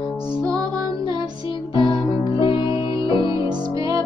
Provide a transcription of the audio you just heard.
Слово навсегда мы клеили из пепла.